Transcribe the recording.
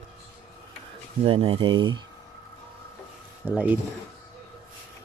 Dây này thì là in.